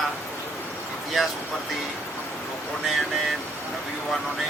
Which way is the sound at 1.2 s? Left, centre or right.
Centre.